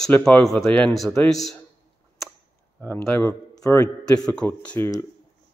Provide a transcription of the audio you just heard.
Slip over the ends of these. They were very difficult to